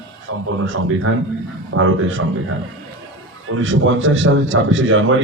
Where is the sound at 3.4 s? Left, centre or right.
Right.